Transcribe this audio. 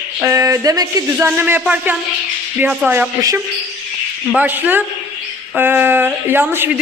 Demek ki düzenleme yaparken bir hata yapmışım. Başlığı yanlış video.